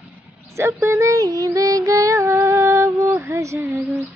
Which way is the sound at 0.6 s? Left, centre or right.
Right.